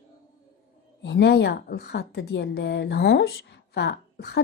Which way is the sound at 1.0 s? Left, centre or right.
Left.